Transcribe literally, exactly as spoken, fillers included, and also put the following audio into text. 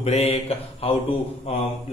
Brake, how to um,